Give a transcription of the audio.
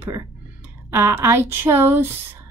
I chose